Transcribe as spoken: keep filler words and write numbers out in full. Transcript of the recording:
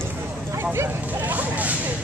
I didn't, but I almost did.